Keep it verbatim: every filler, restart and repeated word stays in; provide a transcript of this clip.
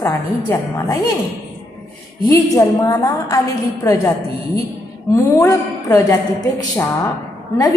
प्राणी जन्माला येणे. ही जन्माला आलेली प्रजाती मूळ प्रजातीपेक्षा नवी.